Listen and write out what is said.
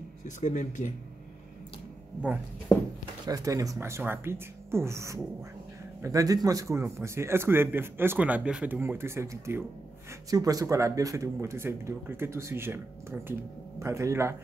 Ce serait même bien. Bon, ça c'était une information rapide pour vous. Maintenant, dites-moi ce que vous en pensez. Est-ce qu'on a bien fait de vous montrer cette vidéo? Si vous pensez qu'on a bien fait de vous montrer cette vidéo, cliquez tout sur j'aime. Tranquille. Partagez-la.